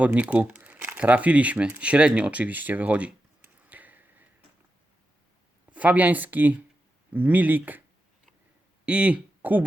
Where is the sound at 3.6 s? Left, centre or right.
Right.